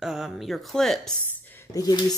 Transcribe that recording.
your clips. They give you